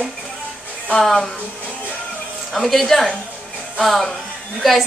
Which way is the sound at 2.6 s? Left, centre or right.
Centre.